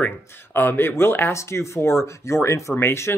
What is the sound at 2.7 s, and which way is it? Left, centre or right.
Speech, left.